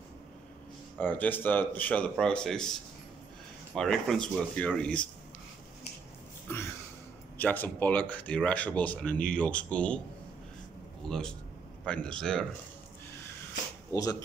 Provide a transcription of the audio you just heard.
Just to show the process, my reference work here is Jackson Pollock, The Irascibles, and the New York School. All those painters there. Also